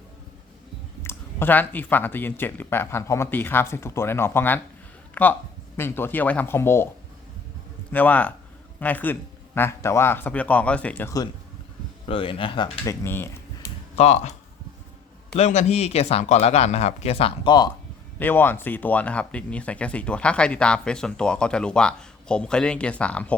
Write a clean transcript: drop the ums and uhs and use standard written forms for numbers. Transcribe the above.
เพราะฉะนั้นอีกฝั่งอาจจะยืน7หรือ8,000เพราะมันตีข้ามเซตทุกตัวแน่นอน เพราะงั้น ก็เป็นตัวที่เอาไว้ทำ combo เรียกว่าง่ายขึ้นนะ แต่ว่าทรัพยากรก็เสียเยอะขึ้น เลยนะครับ deck นี้ ก็ เริ่มกันที่เกรด3ก่อนแล้วกันนะครับ เกรด3ก็เรวอน4ตัวนะครับ deck นี้ใส่แค่4ตัว ถ้าใครติดตามเฟซส่วนตัวก็จะรู้ว่าผมเคยเล่นเกรด3